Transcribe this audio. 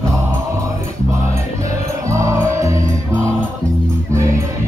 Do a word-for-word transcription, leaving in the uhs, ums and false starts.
Da ist meine Heimat.